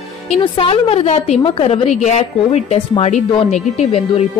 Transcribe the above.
ಇನ್ನು ಸಾಲುಮರದ ತಿಮ್ಮಕ್ಕರವರಿಗೆ Covid test ಮಾಡಿದ್ದು ನೆಗೆಟಿವ್ ಎಂದು ರಿಪೋರ್ಟ್.